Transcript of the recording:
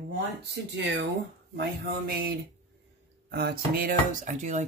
Want to do my homemade tomatoes. I do like